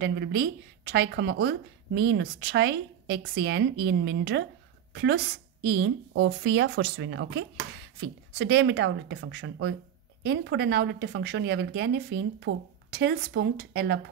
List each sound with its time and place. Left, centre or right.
0.0 s a woman's voice: right